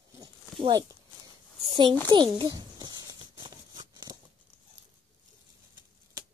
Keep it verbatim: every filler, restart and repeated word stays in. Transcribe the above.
Like, same thing.